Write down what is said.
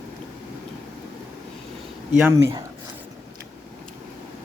Yummy.